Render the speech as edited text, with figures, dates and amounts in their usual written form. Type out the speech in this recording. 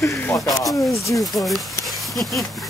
Fuck off. That's too funny.